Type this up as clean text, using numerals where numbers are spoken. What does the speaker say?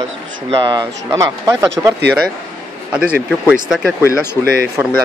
sulla mappa e faccio partire ad esempio questa, che è quella sulle forme.